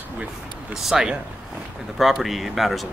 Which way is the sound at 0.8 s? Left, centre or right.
Centre.